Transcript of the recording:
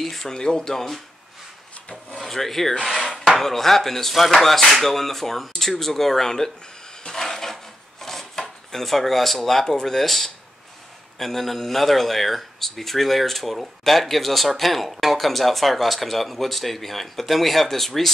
From the old dome is right here. And what will happen is fiberglass will go in the form. These tubes will go around it, and the fiberglass will lap over this, and then another layer. So it'll be 3 layers total. That gives us our panel. The panel comes out, fiberglass comes out, and the wood stays behind. But then we have this